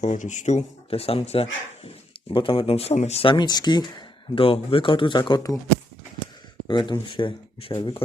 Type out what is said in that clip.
Położyć tu te samce, bo tam będą same samiczki do wykotu, zakotu. Będą się musiały wykotać.